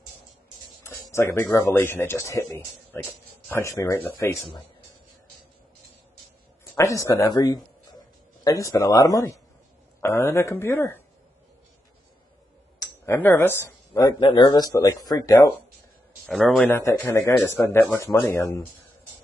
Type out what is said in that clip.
It's like a big revelation. It just hit me. Like, punched me right in the face. I'm like, I just spent a lot of money on a computer. I'm nervous. Like, not nervous, but like freaked out. I'm normally not that kind of guy to spend that much money on.